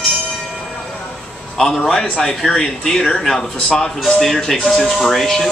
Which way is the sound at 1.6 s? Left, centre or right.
Centre.